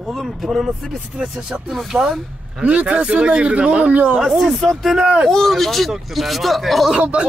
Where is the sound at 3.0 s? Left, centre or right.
Right.